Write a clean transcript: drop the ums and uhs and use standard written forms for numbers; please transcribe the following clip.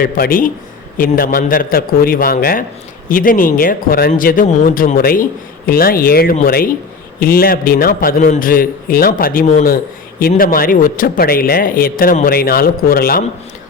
படி இந்த மந்திரத்தை கூறி வாங்க. இதை நீங்கள் குறைஞ்சது 3 முறை, இல்லை 7 முறை, இல்லை அப்படின்னா 11, இல்லை 13, இந்த மாதிரி ஒற்றைப்படையில் எத்தனை முறைனாலும் கூறலாம்.